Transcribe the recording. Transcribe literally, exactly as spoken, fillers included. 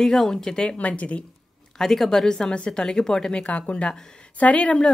ఉంచితే మంచిది. అధిక బరువు సమస్య తొలగిపోవటమే కాకుండా శరీరంలో